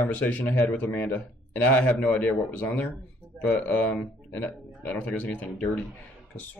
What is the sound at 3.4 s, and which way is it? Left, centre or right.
Speech, left.